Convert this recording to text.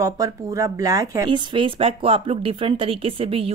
Proper पूरा black है। इस फेस पैक को आप लोग डिफरेंट तरीके से भी